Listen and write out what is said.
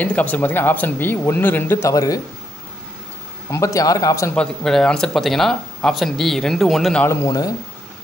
Option பார்த்தீங்கன்னா option B 1 2 தவறு. 56க்கு answer பார்த்தீங்கன்னா ஆப்ஷன் டி 2 1 4 3.